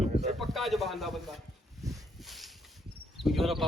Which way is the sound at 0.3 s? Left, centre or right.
Centre.